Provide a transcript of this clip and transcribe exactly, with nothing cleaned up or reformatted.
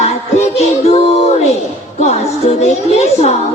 থেকে দূরে, কষ্ট দেখলে।